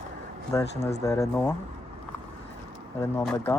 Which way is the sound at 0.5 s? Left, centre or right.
Centre.